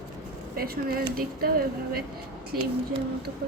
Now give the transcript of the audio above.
পেছনের দিকটাও এভাবে ত্রিভুজের মতো করে।